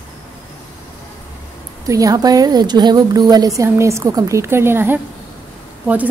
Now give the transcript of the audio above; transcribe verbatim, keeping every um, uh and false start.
तो यहाँ पर जो है वो ब्लू वाले से हमने इसको कंप्लीट कर लेना है। बहुत ही।